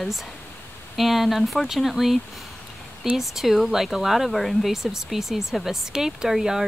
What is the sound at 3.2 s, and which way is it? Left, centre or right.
Speech, centre.